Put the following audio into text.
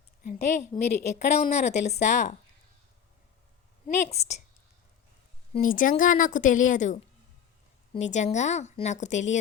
అంటే మీరు ఎక్కడ ఉన్నారో తెలుసా? నెక్స్ట్, నిజంగా నాకు తెలియదు. నిజంగా నాకు తెలియదు.